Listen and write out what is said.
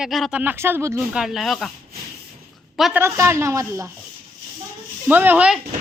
घराचा नक्षाच बदलून काढलाय हो का, पत्राच काढला मधला. मम्मी होय.